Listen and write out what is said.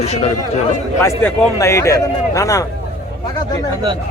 টাকা বিক্রি হলো। 5 টাকা কম না এইটা, না না।